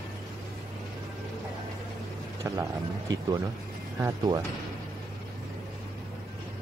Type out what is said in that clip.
ฉลามกี่ตัวเนาะ5ตัว